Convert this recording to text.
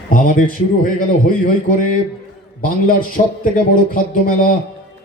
আমাদের শুরু হয়ে গেল হই হই করে বাংলার সব থেকে বড় খাদ্য মেলা।